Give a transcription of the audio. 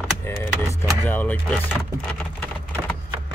And this comes out like this.